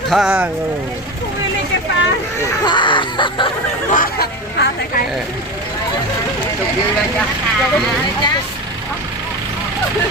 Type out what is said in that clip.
ทาง